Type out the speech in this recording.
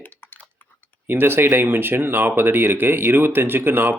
இந்த side dimension 40 அடி இருக்குது. 25க்கு 40.